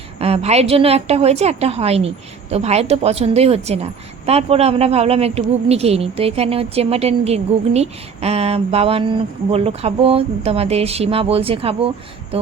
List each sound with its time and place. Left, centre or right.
0.2 s a woman's voice: right